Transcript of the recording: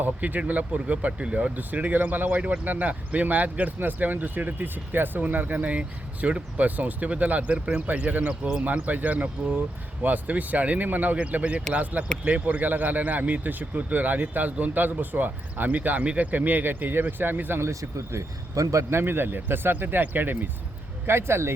हॉकीचे मला पोरगं पाठवलं, दुसरीकडे गेलं मला वाईट वाटणार ना, म्हणजे मायात गट्स नसल्यामुळे दुसरीकडे ती शिकते असं होणार का नाही? शेवट संस्थेबद्दल आदर प्रेम पाहिजे का नको, मान पाहिजे का नको? वास्तविक शाळेने मनावर घेतलं पाहिजे. क्लासला कुठल्याही पोरग्याला घाला नाही, आम्ही इथं शिकवतो आणि तास 2 तास बसवा, आम्ही काय कमी आहे काय? त्याच्यापेक्षा आम्ही चांगलं शिकवतोय, पण बदनामी झाली आहे. तसं आता त्या अकॅडमीच काय चाललंय?